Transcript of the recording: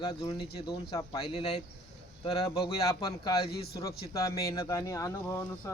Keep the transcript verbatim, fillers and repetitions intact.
जुळणीचे दोन साप पाहिलेले आहेत. तर बघूया आपण काळजी, सुरक्षितता, मेहनत आणि अनुभवानुसार.